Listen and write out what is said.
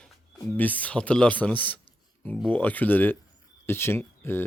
Biz hatırlarsanız bu aküleri için